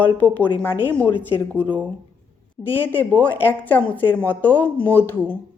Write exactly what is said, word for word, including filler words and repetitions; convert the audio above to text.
অল্প পরিমাণে মরিচের গুঁড়ো। দিয়ে দেব এক চামচের মতো মধু।